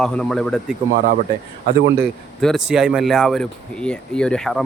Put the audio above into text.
അള്ളാഹു നമ്മളിവിടെ എത്തിക്കുമാറാവട്ടെ. അതുകൊണ്ട് തീർച്ചയായും എല്ലാവരും ഈ ഒരു ഹറം.